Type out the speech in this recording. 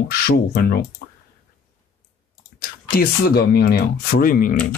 15分钟。第四个命令 free 命令。